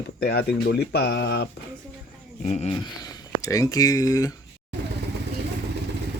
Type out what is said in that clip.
Pati ating lollipop. Thank you.